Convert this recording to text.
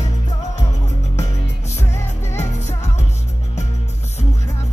To przebieg wciąż. Słucham.